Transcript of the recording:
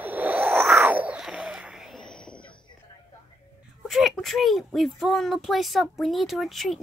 Retreat, retreat! We've blown the place up. We need to retreat.